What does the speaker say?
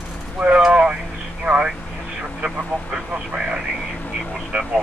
Well, he's a typical businessman. He was